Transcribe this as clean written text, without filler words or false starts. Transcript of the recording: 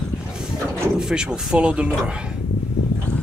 The fish will follow the lure.